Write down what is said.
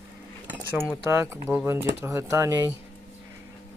Czemu tak? Bo będzie trochę taniej.